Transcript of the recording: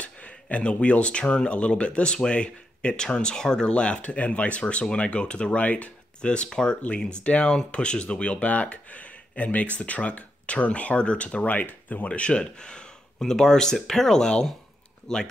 and the wheels turn a little bit this way, it turns harder left, and vice versa. When I go to the right, this part leans down, pushes the wheel back, and makes the truck turn harder to the right than what it should. When the bars sit parallel, like